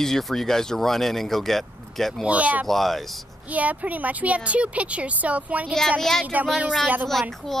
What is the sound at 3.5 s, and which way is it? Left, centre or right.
Speech, centre.